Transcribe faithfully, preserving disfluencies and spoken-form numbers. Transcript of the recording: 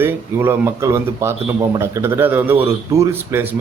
இவ்வளோ மக்கள் வந்து பார்த்துட்டு போக மாட்டாங்க. கிட்டத்தட்ட அது வந்து ஒரு டூரிஸ்ட் பிளேஸ்.